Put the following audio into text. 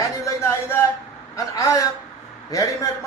લઈને આવી જાય અને આ રેડીમેડ.